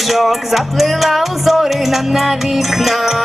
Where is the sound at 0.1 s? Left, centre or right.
Centre.